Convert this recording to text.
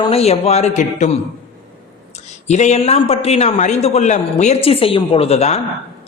எவ்வாறு கிட்டும், இதையெல்லாம் பற்றி நாம் அறிந்து கொள்ள முயற்சி செய்யும் பொழுதுதான்.